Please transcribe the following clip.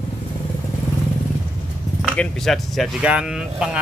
Mungkin bisa dijadikan.